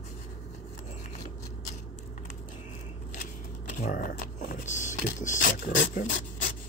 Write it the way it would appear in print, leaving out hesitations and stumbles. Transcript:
All right, let's get this sucker open.